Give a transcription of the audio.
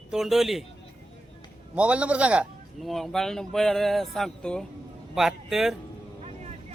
तोंडोली. Mobile number सांगा. Mobile number सांगतो, 72.